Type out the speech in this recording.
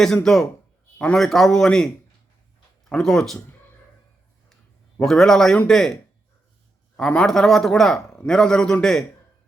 ఉద్దేశంతో అన్నవి కావు అని అనుకోవచ్చు. ఒకవేళ అలా అయి ఉంటే ఆ మాట తర్వాత కూడా నేరాలు జరుగుతుంటే.